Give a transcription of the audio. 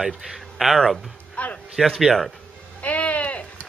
Arab. Arab. She has to be Arab. Eh.